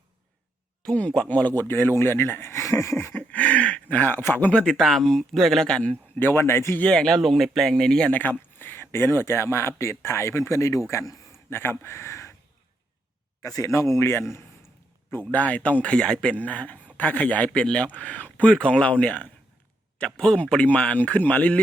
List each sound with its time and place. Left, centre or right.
1.3 s speech: left
1.6 s speech: left
3.1 s a sound: left
4.2 s speech: left
4.5 s speech: centre
5.6 s speech: centre
6.1 s speech: left
6.9 s speech: centre
8.1 s speech: left
11.5 s speech: left
13.4 s a man's voice: left
15.3 s speech: left